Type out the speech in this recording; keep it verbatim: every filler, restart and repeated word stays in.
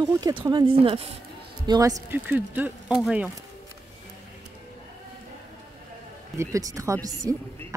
quatre-vingt-dix-neuf. Il ne reste plus que deux en rayon. Des petites robes ici.